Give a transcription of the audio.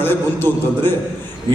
ಮಳೆ ಬಂತು ಅಂತಂದರೆ.